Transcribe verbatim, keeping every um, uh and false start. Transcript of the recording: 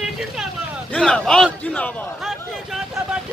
जिंदाबाद जिंदाबाद जिंदाबाद। भारतीय जनता पार्टी।